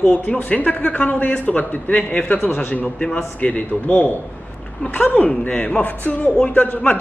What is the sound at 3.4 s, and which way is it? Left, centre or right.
Speech, left.